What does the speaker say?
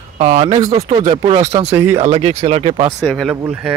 Next दोस्तों जयपुर राजस्थान से ही अलग एक सेलर के पास से अवेलेबल है।